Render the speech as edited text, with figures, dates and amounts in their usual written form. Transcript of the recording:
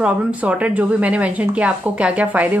Problem sorted, जो भी मैंने मेंशन किया आपको क्या क्या फायदे।